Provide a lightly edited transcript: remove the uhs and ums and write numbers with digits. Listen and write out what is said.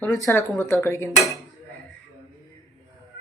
হলুদ ছাড়া কুমড়োর তরকারি কিন্তু।